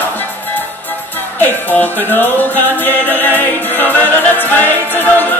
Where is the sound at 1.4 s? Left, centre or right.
Left.